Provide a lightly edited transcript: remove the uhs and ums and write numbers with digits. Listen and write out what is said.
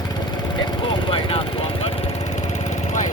เฮ็ดโค้งไว้น้ำท่วมเบิด ไว้